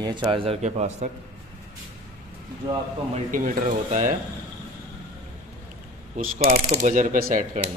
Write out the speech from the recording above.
है चार्जर के पास तक। जो आपका मल्टीमीटर होता है उसको आपको बजर पे सेट करना।